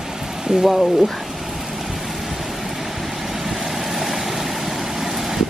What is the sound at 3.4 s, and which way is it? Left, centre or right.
Vehicle, centre.